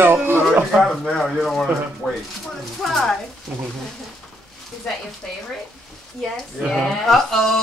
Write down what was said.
No, you got them now. You don't want to wait. Want to try? Is that your favorite? Yes. Yeah. Uh-oh.